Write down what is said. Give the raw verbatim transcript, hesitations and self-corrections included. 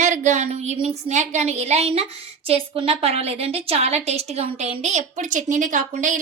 గాను, evening snack గాను ఎలా అయినా చేసుకున్నా పర్వాలేదండి, చాలా టేస్టీగా ఉంటాయండి. ఎప్పుడు చట్నీనే కాకుండా.